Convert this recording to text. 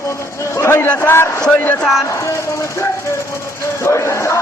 স্বৈরাচার, স্বৈরাচার।